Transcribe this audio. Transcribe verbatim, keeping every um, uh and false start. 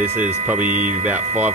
This is probably about five.